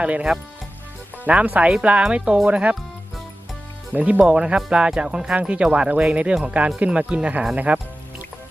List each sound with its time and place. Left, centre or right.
0.0 s speech: right
3.9 s speech: right
4.3 s speech: centre
5.4 s speech: right